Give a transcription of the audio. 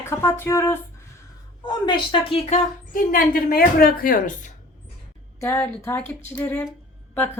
Kapatıyoruz. 15 dakika dinlendirmeye bırakıyoruz. Değerli takipçilerim, bakın.